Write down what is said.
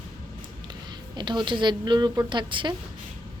এটা হচ্ছে জেড ব্লুর উপর থাকছে।